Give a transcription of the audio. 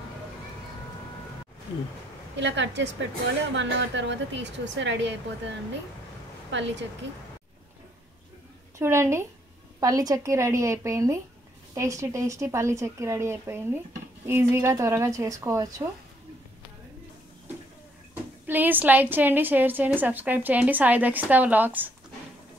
ఇలా కట్ చేసి పెట్టుకోవాలి. 1 అవర్ తర్వాత తీసి చూస్తే రెడీ అయిపోతుందండి పల్లి చక్కి. చూడండి, పల్లి చక్కి రెడీ అయిపోయింది. టేస్టీ టేస్టీ పల్లి చక్కి రెడీ అయిపోయింది. ఈజీగా త్వరగా చేసుకోవచ్చు. ప్లీజ్ లైక్ చేయండి, షేర్ చేయండి, సబ్స్క్రైబ్ చేయండి. సాయి దక్షిత వ్లాగ్స్.